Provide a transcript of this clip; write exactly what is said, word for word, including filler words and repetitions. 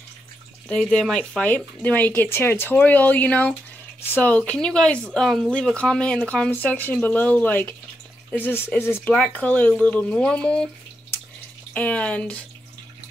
They, they might fight. They might get territorial, you know. So can you guys um, leave a comment in the comment section below, like, is this is this black color a little normal? And